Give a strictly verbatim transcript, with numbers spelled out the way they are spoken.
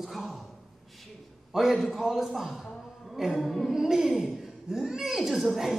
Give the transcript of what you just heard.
Call. All he had to do call his father. And many legions of angels.